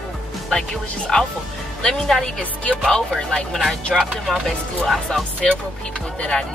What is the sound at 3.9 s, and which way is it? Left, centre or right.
Speech, centre.